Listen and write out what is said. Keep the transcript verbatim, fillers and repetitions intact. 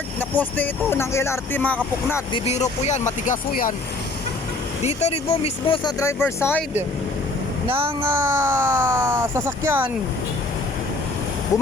Na poste ito ng L R T mga kapuknat. Di biro po yan, matigas po yan. Dito rin po mismo sa driver side ng ah, sasakyan.